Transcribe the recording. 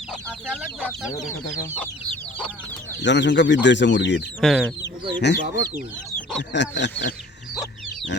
জনসংখ্যা বৃদ্ধি হয়েছে মুরগির। হ্যাঁ। হ্যাঁ।